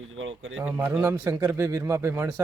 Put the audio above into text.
મારું નામ શંકરભાઈ વીરમાભાઈ માણસા.